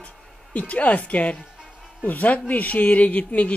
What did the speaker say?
İki asker uzak bir şehire gitmek.